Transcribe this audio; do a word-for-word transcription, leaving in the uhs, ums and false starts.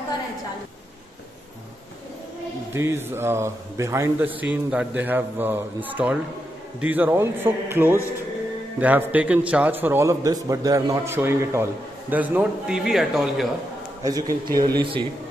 These uh, behind the scene that they have uh, installed, these are also closed. They have taken charge for all of this, but they are not showing it all. There's no T V at all here, as you can clearly see.